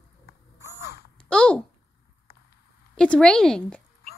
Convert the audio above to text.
Oh! It's raining!